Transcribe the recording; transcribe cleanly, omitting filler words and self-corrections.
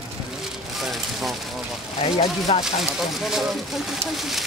Il y a du vent, attention.